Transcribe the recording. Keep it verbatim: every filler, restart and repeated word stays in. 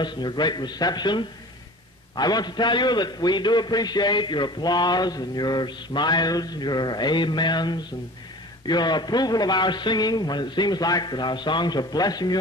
And your great reception. I want to tell you that we do appreciate your applause and your smiles and your amens and your approval of our singing when it seems like that our songs are blessing your